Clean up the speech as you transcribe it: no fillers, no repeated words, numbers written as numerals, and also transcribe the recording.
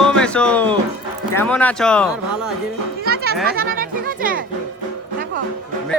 ও মেসো, কেমন আছো? ভালো আছে। ঠিক আছে, সাজানোটা ঠিক আছে, দেখো।